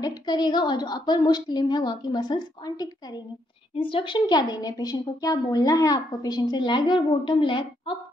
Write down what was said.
करेगा और जो upper most limb है वहाँ की मसल्स कॉन्ट्रैक्ट करेंगी। इंस्ट्रक्शन क्या देना है पेशेंट को, क्या बोलना है आपको पेशेंट से, leg your bottom leg up।